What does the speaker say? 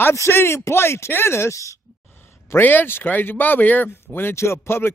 I've seen him play tennis. Friends, Crazy Bubba here. Went into a public